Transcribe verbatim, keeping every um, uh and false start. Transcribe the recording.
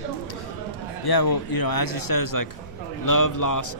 Yeah, well, you know, as you said, it's like love, loss,